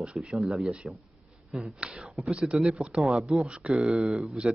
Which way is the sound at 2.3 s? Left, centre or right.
Centre.